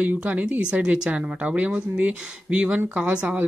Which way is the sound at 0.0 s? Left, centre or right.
Right.